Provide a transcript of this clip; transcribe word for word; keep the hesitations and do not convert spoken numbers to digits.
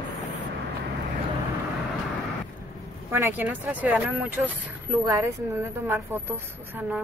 Bueno, aquí en nuestra ciudad no hay muchos lugares en donde tomar fotos, o sea, no hay.